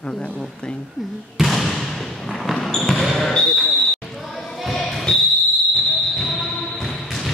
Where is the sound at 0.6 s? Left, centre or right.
Left.